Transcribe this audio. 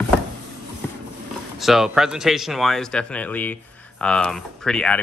So presentation wise, definitely pretty adequate.